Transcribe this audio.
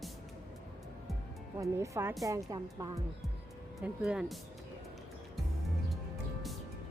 วันนี้ฟ้าแจ้งจำปาง เพื่อนๆ